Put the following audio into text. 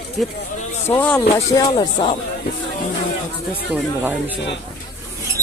Bir soğanla şey alırsam. Aa, patates de 10 liraymış orada.